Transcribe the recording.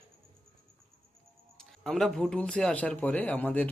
আমরা ভুটুলসে আসার পরে আমাদের